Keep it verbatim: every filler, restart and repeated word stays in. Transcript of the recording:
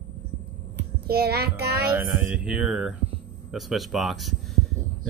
Hear that, guys? All right, now you hear the switch box.